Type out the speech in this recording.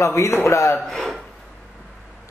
Là ví dụ là.